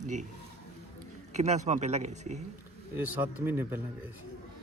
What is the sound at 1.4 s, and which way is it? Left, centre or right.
Speech, centre.